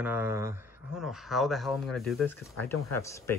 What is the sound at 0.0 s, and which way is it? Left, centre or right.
Speech, centre.